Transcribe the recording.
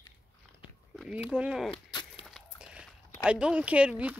We gonna... I don't care with.